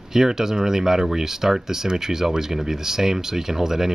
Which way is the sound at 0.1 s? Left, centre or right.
Centre.